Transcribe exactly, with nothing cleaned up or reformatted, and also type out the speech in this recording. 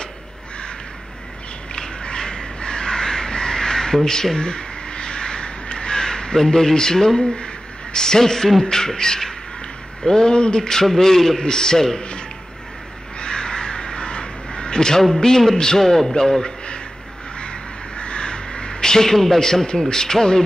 You understand that? When there is no self-interest, all the travail of the self, without being absorbed or shaken by something extraordinary.